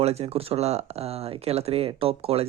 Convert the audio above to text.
കോളേജിനെ കുറിച്ചുള്ള കേരളത്തിലെ ടോപ്പ് കോളേജ്.